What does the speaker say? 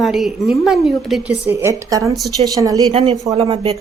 ಮಾಡಿ, ನಿಮ್ಮನ್ನು ನೀವು ಪ್ರೀತಿಸಿ. ಎಟ್ ಕರೆಂಟ್ ಸಿಚುವೇಶನಲ್ಲಿ ಇದನ್ನು ನೀವು ಫಾಲೋ ಮಾಡಬೇಕು.